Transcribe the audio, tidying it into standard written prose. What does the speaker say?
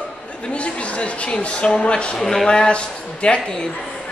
The music business has changed so much in the last decade.